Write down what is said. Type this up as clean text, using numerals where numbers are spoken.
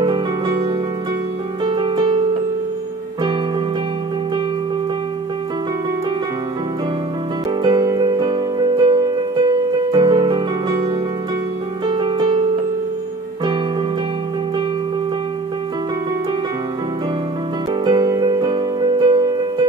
(no speech)